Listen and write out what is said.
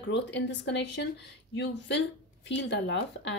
Growth in this connection, you will feel the love.